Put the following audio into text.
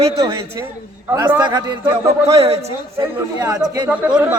হয়েছে, রাস্তাঘাটের যে অবক্ষয় হয়েছে, সেগুলো নিয়ে আজকে নতুন।